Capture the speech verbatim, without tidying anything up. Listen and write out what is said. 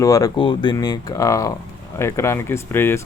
వరకు దీన్ని ఎకరానికి స్ప్రే చేసుకో.